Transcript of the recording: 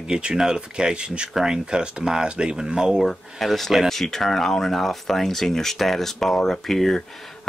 Get your notification screen customized even more. This lets you turn on and off things in your status bar up here.